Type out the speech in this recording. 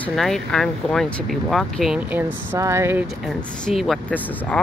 Tonight I'm going to be walking inside and see what this is all